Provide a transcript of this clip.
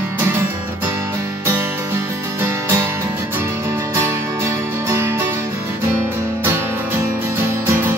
(no speech)